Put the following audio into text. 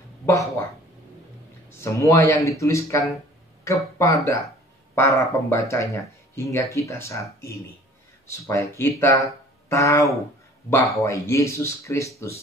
Bahwa semua yang dituliskan kepada para pembacanya hingga kita saat ini, supaya kita tahu bahwa Yesus Kristus.